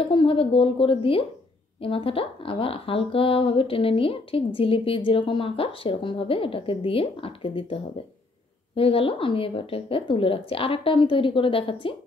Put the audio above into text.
এরকমভাবে গোল করে দিয়ে এ মাথাটা আবার হালকাভাবে টেনে নিয়ে ঠিক জিলিপির যেরকম আকার সেরকমভাবে এটাকে দিয়ে আটকে দিতে হবে। হয়ে গেল। আমি এবারটাকে তুলে রাখছি। আর একটা আমি তৈরি করে দেখাচ্ছি।